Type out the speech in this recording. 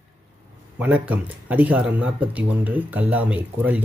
வணக்கம். அதிகாரம் 41 கல்லாமை. குறள்.